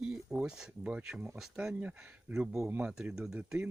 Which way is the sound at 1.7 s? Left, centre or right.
Right.